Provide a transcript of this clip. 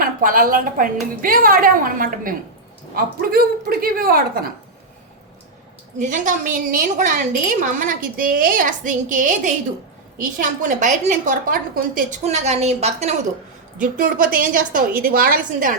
మన పొలాల్లో పండినవి ఇవే వాడాము అనమాట మేము. అప్పటికి ఇప్పటికి ఇవే వాడుతున్నాం. నిజంగా నేను కూడా అండి, మా అమ్మ నాకు ఇదే వేస్తుంది, ఇంకేది వేయదు. ఈ షాంపూని బయట నేను పొరపాటును కొని తెచ్చుకున్నా కానీ బతకనవదు. జుట్టు ఊడిపోతే ఏం చేస్తావు, ఇది వాడాల్సిందే.